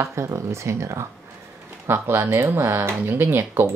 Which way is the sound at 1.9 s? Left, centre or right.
Right.